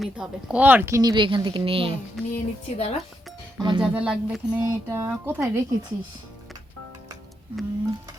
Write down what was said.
নিতে হবে। কর, কি নিবে এখান থেকে নে। হ্যাঁ, নিয়ে নিচ্ছি, দাঁড়া। আমার যা যা লাগবে এখানে। এটা কোথায় রেখেছিস?